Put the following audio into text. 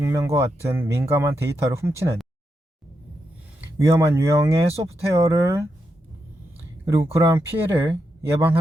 증명과 같은 민감한 데이터를 훔치는 위험한 유형의 소프트웨어를 그리고 그러한 피해를 예방하는.